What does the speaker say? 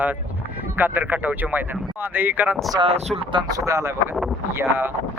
कातर खटावच्या मैदानामध्ये. मांदईकरांचा सुलतान सुद्धा आलाय बघा या.